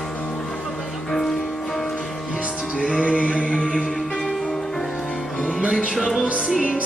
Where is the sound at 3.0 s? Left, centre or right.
Left.